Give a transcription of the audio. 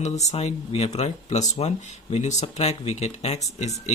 Another side we have to write plus 1. When you subtract, we get x is